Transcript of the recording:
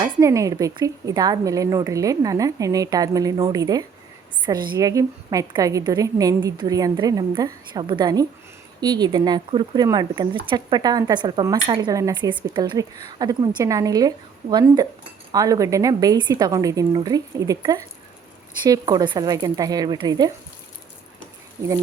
ನೆನೆ ಇಡಬೇಕು ರೀ. ಇದಾದಮೇಲೆ ನೋಡ್ರಿ, ನಾನು ನೆನೆ ಇಟ್ಟಾದಮೇಲೆ ನೋಡಿದೆ, ಸರಿಯಾಗಿ ಮೆತ್ತಗಾಗಿದ್ದು ರೀ, ನೆಂದಿದ್ದು ರೀ. ಅಂದರೆ ನಮ್ದು ಸಾಬುದಾನಿ. ಈಗ ಇದನ್ನು ಕುರ್ಕುರೆ ಮಾಡ್ಬೇಕಂದ್ರೆ ಚಟ್ಪಟ ಅಂತ ಸ್ವಲ್ಪ ಮಸಾಲೆಗಳನ್ನು ಸೇರಿಸ್ಬೇಕಲ್ರಿ. ಅದಕ್ಕೆ ಮುಂಚೆ ನಾನಿಲ್ಲಿ ಒಂದು ಆಲೂಗಡ್ಡೆನ ಬೇಯಿಸಿ ತೊಗೊಂಡಿದ್ದೀನಿ ನೋಡಿರಿ, ಇದಕ್ಕೆ ಶೇಪ್ ಕೊಡೋ ಸಲುವಾಗಿ ಅಂತ ಹೇಳಿಬಿಟ್ರಿ. ಇದನ್ನು.